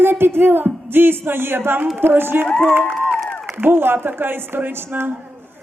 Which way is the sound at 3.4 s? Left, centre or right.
Right.